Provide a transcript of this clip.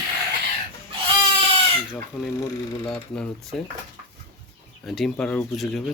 যখন এই মুরগিগুলো আপনার হচ্ছে ডিম পাড়ার উপযোগী হবে।